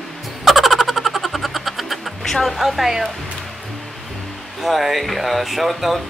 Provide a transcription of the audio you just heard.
Shout out tayo. Hi, shout out.